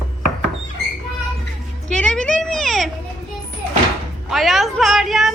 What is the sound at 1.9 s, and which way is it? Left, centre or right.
Speech, centre.